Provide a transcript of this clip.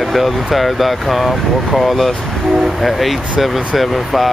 At dubsandtires.com or call us at 877-5.